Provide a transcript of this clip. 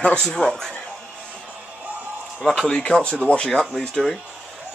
House of Rock. Luckily you can't see the washing up he's doing.